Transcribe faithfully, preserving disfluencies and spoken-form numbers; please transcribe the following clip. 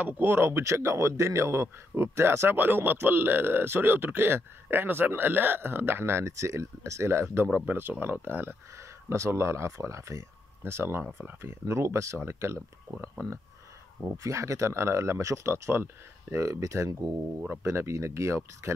كورة وبنشجع الدنيا وبتاع، صعب عليهم أطفال سوريا وتركيا، إحنا صعبنا؟ لا، ده إحنا هنتسال أسئلة قدام ربنا سبحانه وتعالى. نسأل الله العفو والعافية، نسأل الله العفو والعافية. نروق بس وهنتكلم في الكورة يا اخوانا. وفي حاجات أنا لما شفت أطفال بتنجو وربنا بينجيها وبتتكلم.